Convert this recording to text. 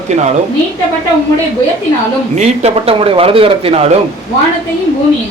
நீட்டப்பட்ட உம்முடைய புயத்தினாலும், நீட்டப்பட்ட உம்முடைய வலதுகரத்தினாலும் வானத்தையும் பூமியையும்.